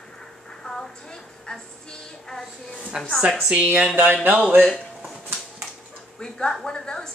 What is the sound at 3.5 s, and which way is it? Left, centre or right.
Speech, right.